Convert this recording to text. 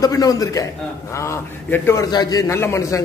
பின்ன வந்திருக்கேன். 8 வருஷம் ஆச்சு. நல்ல மனுஷங்க.